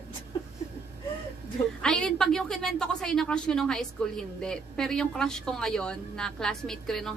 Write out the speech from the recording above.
Irene, pag yung kinwento ko sa'yo na crush ko nung high school, hindi. Pero yung crush ko ngayon, na classmate ko rin nung